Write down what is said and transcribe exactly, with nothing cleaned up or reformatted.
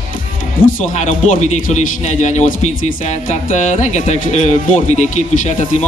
huszonhárom borvidékről és negyvennyolc pincészet, tehát rengeteg borvidék képviselteti.